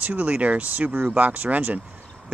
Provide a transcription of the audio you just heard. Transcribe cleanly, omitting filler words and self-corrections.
2-liter Subaru Boxer engine.